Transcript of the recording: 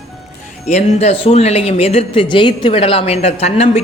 எந்த சூழ்நிலையும் எதிர்த்து ஜெயித்து விடலாம் என்ற தன்னம்பிக்கை.